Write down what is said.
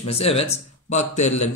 Evet, bakterilerin